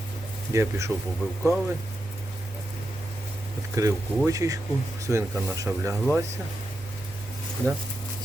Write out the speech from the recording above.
Я пішов попив кави, відкрив квочечку, свинка наша вляглася. Да?